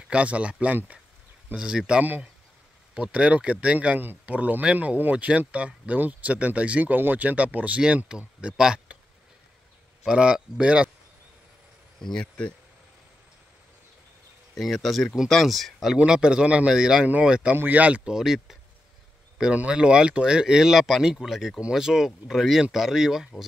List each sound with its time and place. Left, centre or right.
0.1 s speech: centre
10.0 s speech: centre
12.0 s speech: centre
14.5 s speech: centre
18.1 s speech: centre